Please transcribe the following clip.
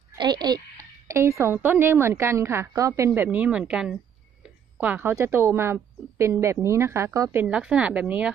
ไอสองต้นนี้เหมือนกันค่ะ ก็เป็นแบบนี้เหมือนกัน กว่าเขาจะโตมาเป็นแบบนี้นะคะ ก็เป็นลักษณะแบบนี้